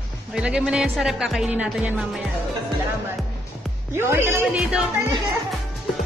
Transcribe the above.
Okay, lagay mo na yan sa rep. Kakainin natin yan mamaya. Salamat. Okay ka naman dito.